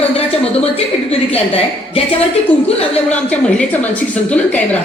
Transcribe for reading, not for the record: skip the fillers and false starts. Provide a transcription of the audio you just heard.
रंध्राच्या मधोमध जे pituitary Gland आहे, ज्याच्यावरती कुंकू लावल्यामुळे आमच्या महिलेचं मानसिक संतुलन कायम राहतं.